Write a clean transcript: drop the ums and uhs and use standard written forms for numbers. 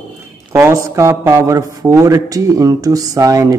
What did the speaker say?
Cos का power 4t into sine.